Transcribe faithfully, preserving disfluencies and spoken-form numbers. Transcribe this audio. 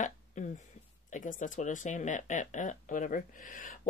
Mm, I guess that's what they're saying, Matt, Matt, Matt, whatever.